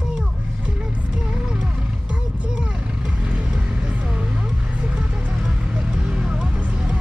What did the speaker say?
よ。決めつけるの大嫌い。理想の姿じゃなくていいの。私。